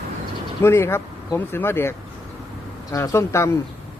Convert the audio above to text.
มื้อนี้ครับ ผมสิมาแดก ส้มตำ